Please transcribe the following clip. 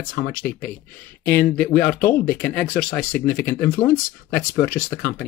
That's how much they paid. And we are told they can exercise significant influence. Let's purchase the company.